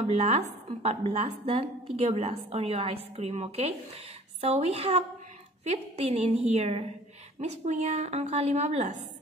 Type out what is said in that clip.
15, 14, dan 13 on your ice cream, okay? So we have 15 in here. Miss punya angka 15.